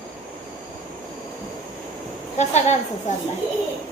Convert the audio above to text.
कसा डान्स चाललाय?